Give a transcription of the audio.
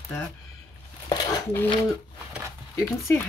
The cool, you can see.